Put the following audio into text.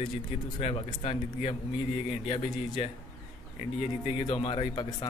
जीत गई, दूसरा पाकिस्तान जीत गया। उम्मीद ये कि इंडिया भी जीत जाए। इंडिया जीतेगी तो हमारा भी पाकिस्तान।